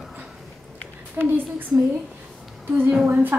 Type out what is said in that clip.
26 May 2015.